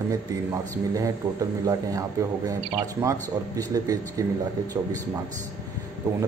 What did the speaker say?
हमें 3 मार्क्स मिले हैं। टोटल मिला के यहाँ पे हो गए हैं 5 मार्क्स और पिछले पेज के मिला के 24 मार्क्स। तो।